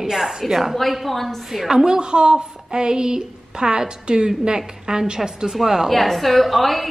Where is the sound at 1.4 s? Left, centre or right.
Centre.